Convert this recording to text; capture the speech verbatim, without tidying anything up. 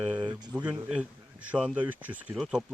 Bugün e, şu anda üç yüz kilo. Toplam.